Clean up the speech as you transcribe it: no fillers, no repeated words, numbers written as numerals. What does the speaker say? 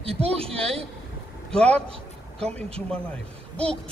I później God come into my life. Bóg.